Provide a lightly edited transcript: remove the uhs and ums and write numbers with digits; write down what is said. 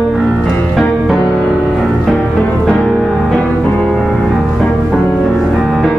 (no speech)